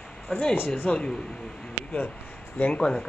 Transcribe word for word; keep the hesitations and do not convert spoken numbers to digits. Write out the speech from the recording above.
反正你写的时候有有有一个连贯的感。